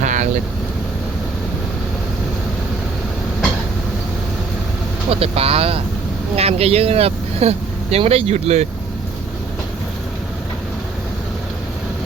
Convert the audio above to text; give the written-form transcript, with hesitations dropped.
ทางเลย โอ้แต่ป๋างานก็เยอะนะครับ ยังไม่ได้หยุดเลย